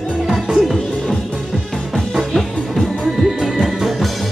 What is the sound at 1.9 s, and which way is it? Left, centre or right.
Music, centre.